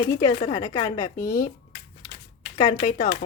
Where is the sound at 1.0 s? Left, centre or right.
Left.